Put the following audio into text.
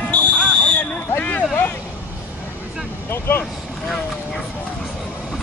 Right there, bro. Don't jump.